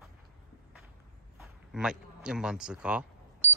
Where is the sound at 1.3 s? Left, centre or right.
Centre.